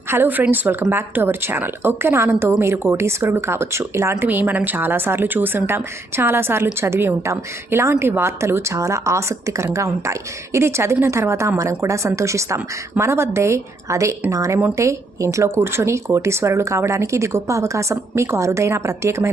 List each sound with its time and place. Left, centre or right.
0.1 s a woman's voice: right
4.2 s a woman's voice: right